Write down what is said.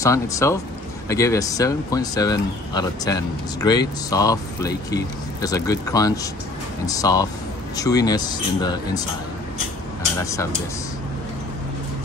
Croissant itself, I gave it a 7.7 out of 10. It's great, soft, flaky. There's a good crunch and soft chewiness in the inside. Let's have this.